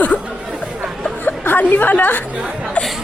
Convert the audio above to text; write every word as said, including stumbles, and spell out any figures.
আর নিবা না।